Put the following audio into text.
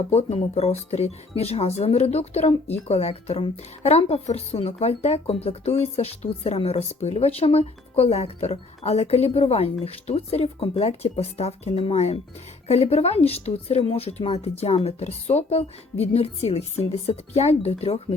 Капотному просторі між газовим редуктором і колектором. Рампа форсунок Вальтек комплектується штуцерами-розпилювачами в колектор, але калібрувальних штуцерів в комплекті поставки немає. Калібрувальні штуцери можуть мати діаметр сопел від 0,75 до 3 мм.